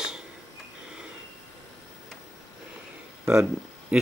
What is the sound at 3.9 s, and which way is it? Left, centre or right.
Speech, centre.